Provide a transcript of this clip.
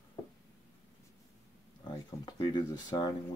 I completed the signing.